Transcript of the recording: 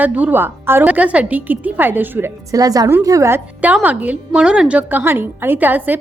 दुर्वा आरोग्यासाठी किती फायदेशीर आहे. चला जाणून घेऊयात त्यामागील मनोरंजक कहाणी आणि त्याचे.